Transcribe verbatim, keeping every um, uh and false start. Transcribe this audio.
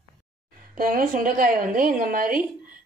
இப்போ சுண்டைக்காயை வந்து இந்த மாதிரி